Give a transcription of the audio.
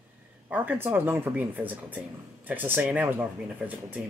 Arkansas is known for being a physical team. Texas A&M is known for being a physical team.